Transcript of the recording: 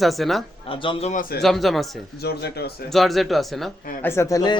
আছে না? আর জমজম আছে, জমজম আছে, জর্জেটও আছে। জর্জেটও আছে না? হ্যাঁ। আচ্ছা তাহলে।